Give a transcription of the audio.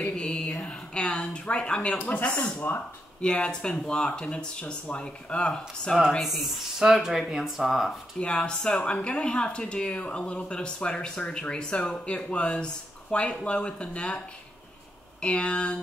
Yeah. And right, I mean, it looks... Has that been blocked? Yeah, it's been blocked, and it's just like, oh, so drapey. So drapey and soft. Yeah, so I'm going to have to do a little bit of sweater surgery. So it was quite low at the neck, and